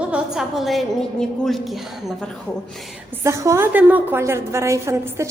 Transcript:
Це були мідні кульки наверху. Заходимо, колір дверей фантастичний.